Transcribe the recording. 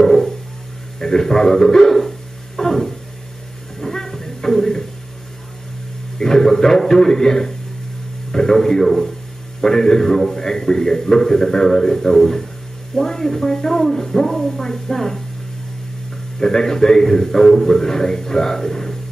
And his father looked, oh, what's happening to him? He said, well, don't do it again. Pinocchio went in his room angry and looked in the mirror at his nose. Why is my nose rolled like that? The next day, his nose was the same size.